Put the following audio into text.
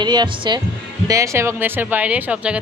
বেরিয়ে আসছে দেশ এবং দেশের বাইরে সব জায়গা।